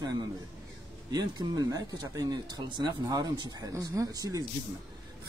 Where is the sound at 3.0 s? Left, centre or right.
Right.